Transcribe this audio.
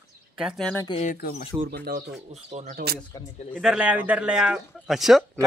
कहते हैं ना कि एक मशहूर बंदा हो तो उसको नोटोरियस करने के लिए इधर ले आओ, इधर ले आओ। अच्छा।